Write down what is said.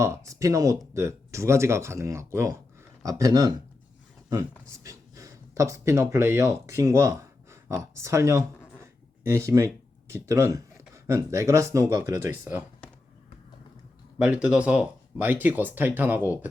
스피너 모드 두 가지가 가능하고요. 앞에는 탑 스피너 플레이어 퀸과 설녀의 힘을 깃들은 레그라스노우가 그려져 있어요. 빨리 뜯어서 마이티 거스 타이탄하고.